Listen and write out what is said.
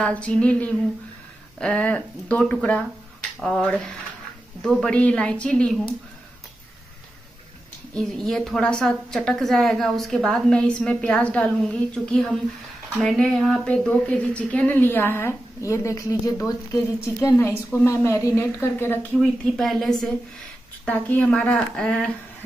दालचीनी ली हूँ 2 टुकड़ा और 2 बड़ी इलायची ली हूँ। ये थोड़ा सा चटक जाएगा, उसके बाद मैं इसमें प्याज डालूंगी। चूँकि मैंने यहाँ पे 2 केजी चिकन लिया है, ये देख लीजिए 2 केजी चिकन है। इसको मैं मैरिनेट करके रखी हुई थी पहले से, ताकि हमारा।